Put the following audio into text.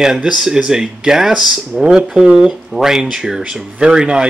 And this is a gas Whirlpool range here, so very nice.